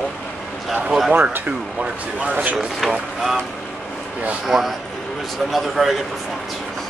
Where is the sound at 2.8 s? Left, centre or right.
Centre.